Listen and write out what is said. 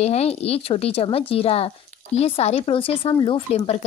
हैं 1 छोटी चम्मच जीरा। ये सारे प्रोसेस हम लो फ्लेम पर।